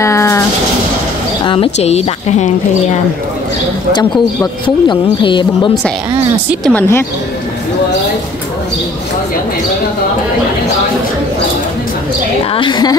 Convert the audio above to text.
Mấy chị đặt hàng thì trong khu vực Phú Nhuận thì Bùm Bùm sẽ ship cho mình ha. Đó.